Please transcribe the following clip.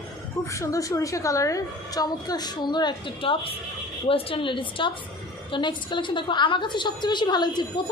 খুব সুন্দর সরিষা কালারের চমৎকার সুন্দর একটা tops, western ladies tops. তো নেক্সট কালেকশন দেখো, আমার কাছে সবচেয়ে বেশি ভালো লাগছে। প্রথম।